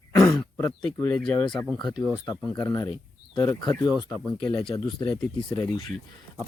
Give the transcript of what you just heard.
प्रत्येक वेळेस ज्यावेळेस आपण खत व्यवस्थापन करणार आहे, तर खत व्यवस्थापन केल्याच्या दुसऱ्या ते तिसऱ्या दिवशी.